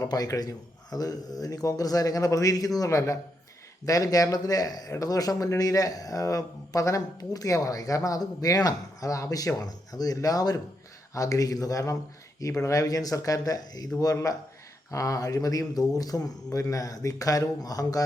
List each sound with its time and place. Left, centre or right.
0.0 s speech: left